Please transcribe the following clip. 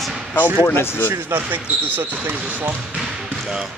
How important is the shooters not think that there's such a thing as a slump? No.